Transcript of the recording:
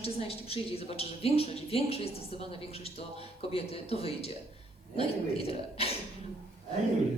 Mężczyzna, jeśli przyjdzie i zobaczy, że większość, zdecydowana większość to kobiety, to wyjdzie. No i tyle.